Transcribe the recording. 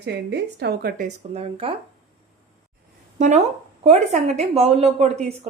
చేయండి. స్టవ్ కట్టేసుకుందాం. ఇంకా మనం కోడి సంగటి బౌల్లో కూడా తీసుకున్నాం.